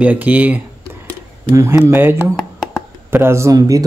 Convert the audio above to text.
Aqui um remédio para zumbi.